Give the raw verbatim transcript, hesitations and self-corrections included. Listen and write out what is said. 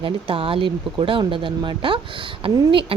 కానీ తాలింపు కూడా ఉండదన్నమాట. అన్నీ.